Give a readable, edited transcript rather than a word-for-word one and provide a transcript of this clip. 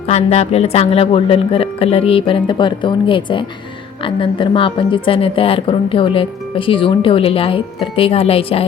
कांदा आपल्याला चांगला गोल्डन कलर येईपर्यंत परतवून घ्यायचा आहे आणि नंतर मग आपण जे चणे तयार करून ठेवले आहेत, शिजवून ठेवलेले आहेत, तर ते घालायचे आहेत.